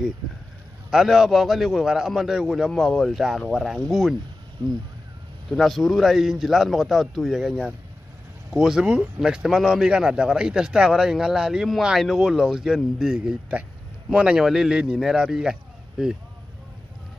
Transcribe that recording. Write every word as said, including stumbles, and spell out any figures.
Ane apangani nguni kora amandoi nguni amawe oldo age kora nguni. Mm. Tunazurura hii nchi, lazima kotatuye Kenya. Kosibu next month ami Canada kora itestai kora ing'alal imwa nekoloksion ndegeit any. Mon any aleleni ne ra biik any. Eh.